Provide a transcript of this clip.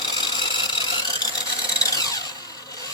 (no speech)